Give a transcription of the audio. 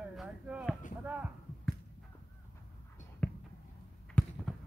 나이스. 가자.